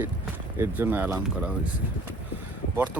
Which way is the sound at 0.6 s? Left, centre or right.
Centre.